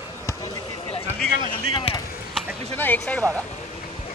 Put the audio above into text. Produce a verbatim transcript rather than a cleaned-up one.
जल्दी करना, जल्दी करना यार। एटलीस्ट ना एक साइड भागा।